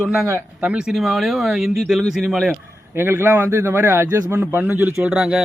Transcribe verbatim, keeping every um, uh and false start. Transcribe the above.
சொன்னாங்க, தமிழ் சினிமாவிலையும் ஹிந்தி தெலுங்கு சினிமாலையும் எங்களுக்கெல்லாம் வந்து இந்த மாதிரி அட்ஜஸ்ட்மெண்ட் பண்ணுன்னு சொல்லி சொல்கிறாங்க.